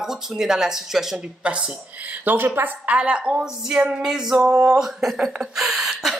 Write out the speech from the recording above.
Retourner dans la situation du passé. Donc, je passe à la 11e maison.